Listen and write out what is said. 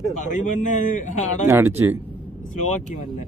പറയുമ്പോ അടിച്ച് സ്ലോ ആക്കി. മെല്ലെ.